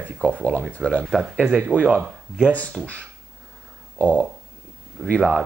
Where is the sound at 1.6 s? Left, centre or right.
Right.